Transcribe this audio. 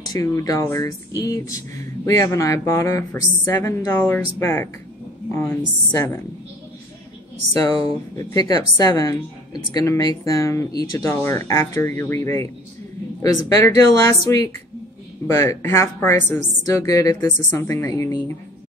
$2 each. We have an Ibotta for $7 back on 7. So if you pick up 7, it's going to make them each $1 after your rebate. It was a better deal last week, but half price is still good if this is something that you need.